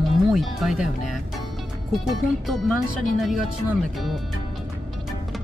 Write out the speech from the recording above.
もういっぱいだよね。ここほんと満車になりがちなんだけど。